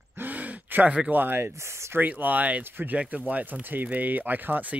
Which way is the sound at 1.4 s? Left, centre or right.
Right.